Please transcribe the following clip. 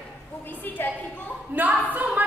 Will we see dead people? Not so much.